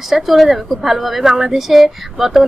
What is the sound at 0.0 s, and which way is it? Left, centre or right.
A woman's voice, centre.